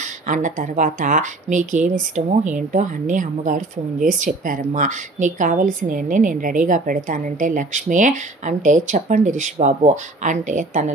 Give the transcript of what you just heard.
అన్న తర్వాత మీకేమి ఇష్టమో ఏంటో అన్నీ అమ్మగారు ఫోన్ చేసి చెప్పారమ్మా. నీకు కావలసినవన్నీ నేను రెడీగా పెడతానంటే లక్ష్మి అంటే చెప్పండి రిషిబాబు అంటే తన.